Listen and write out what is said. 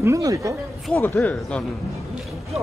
먹는다니까? 소화가 돼, 나는.